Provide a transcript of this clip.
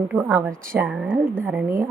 To our channel Dharani.